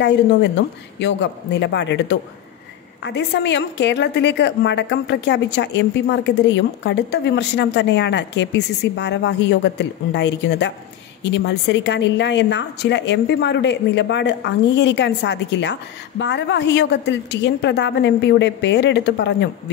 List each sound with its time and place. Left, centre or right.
0.0 s speech: left